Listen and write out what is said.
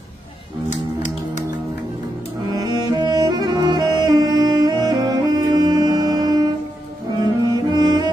(no speech)